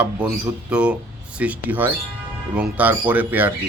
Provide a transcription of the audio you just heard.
বন্ধুত্ব সৃষ্টি হয় এবং তারপরে পেয়ার।